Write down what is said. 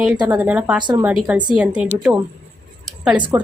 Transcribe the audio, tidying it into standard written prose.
ಹೇಳ್ತಾನೋ ಅದನ್ನೆಲ್ಲ ಪಾರ್ಸಲ್ ಮಾಡಿ ಕಳಿಸಿ ಅಂತ ಹೇಳ್ಬಿಟ್ಟು ಕಳಿಸ್ಕೊಡ್ತಾರೆ.